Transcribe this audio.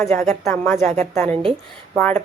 జాగ్రత్త అమ్మ జాగ్రత్త అనండి. వాడ.